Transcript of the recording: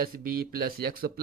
B plus X.